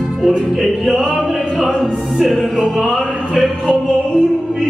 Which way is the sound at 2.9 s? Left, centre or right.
Centre.